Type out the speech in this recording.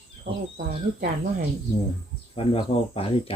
เขาเอาปลาในจานมาให้ ฝันว่าเขาเอาปลาที่จ